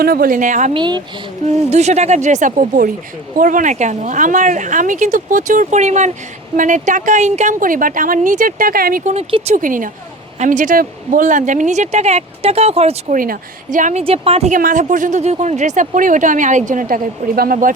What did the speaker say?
বলি নাই, আমি 200 টাকার ড্রেস আপও পরি, পরবো না কেন? আমি কিন্তু প্রচুর পরিমাণ মানে টাকা ইনকাম করি, বাট আমার নিজের টাকায় আমি কোনো কিচ্ছু কিনি না। আমি যেটা বললাম যে আমি নিজের টাকা এক টাকাও খরচ করি না। যে আমি যে পা থেকে মাথা পর্যন্ত যদি কোনো ড্রেস আপ পরি, ওটা আমি আরেকজনের টাকায় পরি বা আমার বয়।